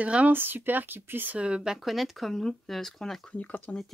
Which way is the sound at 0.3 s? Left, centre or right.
Right.